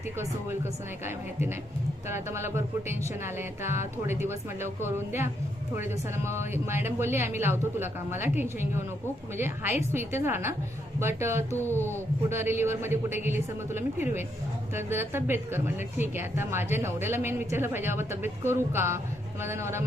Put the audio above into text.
ती कसं होईल कसं नाही काय माहिती नाही. तर आता मला भरपूर टेन्शन आलं आहे. आता थोडे दिवस म्हटलं करून द्या, थोडे दिवसांना मग मॅडम बोलली आम्ही लावतो तुला कामाला, टेन्शन घेऊ नको, म्हणजे आहेस तू इथेच राहणार, बट तू कुठं रिलिव्हरमध्ये कुठे गेलीस तर मग तुला मी फिरवेन, तर जरा तब्येत कर. म्हणलं ठीक आहे. आता माझ्या नवऱ्याला मेन विचारलं पाहिजे, बाबा तब्येत करू का? तर माझा नवरा.